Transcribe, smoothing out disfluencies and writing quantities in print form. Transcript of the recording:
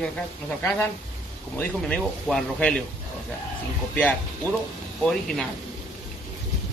Nos alcanzan, como dijo mi amigo Juan Rogelio, o sea, sin copiar, puro original.